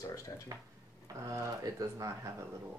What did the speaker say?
Statue? It does not have a little.